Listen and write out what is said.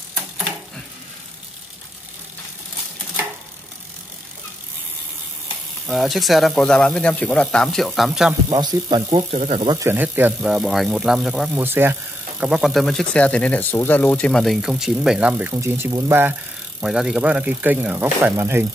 Chiếc xe đang có giá bán bên em chỉ có là 8.800.000, bao ship toàn quốc cho tất cả các bác chuyển hết tiền và bảo hành 1 năm cho các bác mua xe. Các bác quan tâm đến chiếc xe thì liên hệ số Zalo trên màn hình 0975 709 943. Ngoài ra thì các bác đăng ký kênh ở góc phải màn hình.